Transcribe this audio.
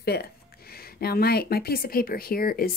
5th. Now my piece of paper here is